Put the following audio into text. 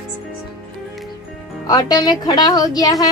Auto में खड़ा हो गया है।